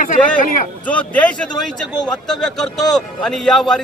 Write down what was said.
जो देशद्रोहीचे वक्तव्य करतो आणि या वारी.